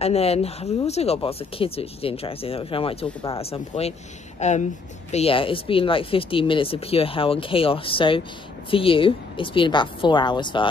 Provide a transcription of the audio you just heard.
And then we've also got a box of kids, which is interesting, which I might talk about at some point. But yeah, it's been like 15 minutes of pure hell and chaos. So for you, it's been about 4 hours for us.